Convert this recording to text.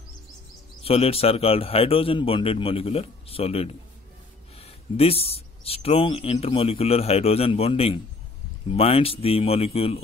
Solids are called hydrogen bonded molecular solid. This strong intermolecular hydrogen bonding binds the molecule.